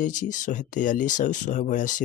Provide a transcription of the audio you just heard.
ଯାଇଛି, 143 ଆଉ 182।